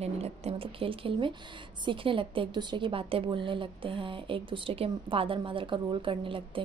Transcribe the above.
लेने लगते हैं, मतलब खेल खेल में सीखने लगते हैं, एक दूसरे की बातें बोलने लगते हैं, एक दूसरे के फादर मदर का रोल करने लगते हैं।